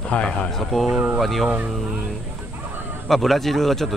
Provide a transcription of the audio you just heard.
とか、そこは日本、まあ、ブラジルはちょっと。